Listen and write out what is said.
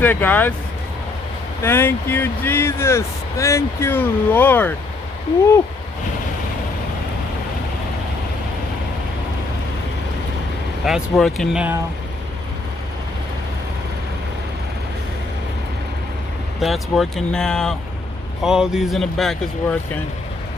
It, guys. Thank you, Jesus. Thank you, Lord. Woo. That's working now. That's working now. All these in the back is working.